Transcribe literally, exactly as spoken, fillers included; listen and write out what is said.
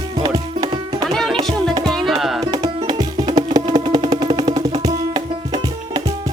Good. আমি অনেক সুন্দর, তাই না? হ্যাঁ।